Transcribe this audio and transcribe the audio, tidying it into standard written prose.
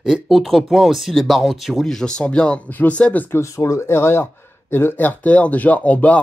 Et autre point aussi, les barres anti-roulis, je sens bien, je le sais parce que sur le RR et le RTR, déjà en barre,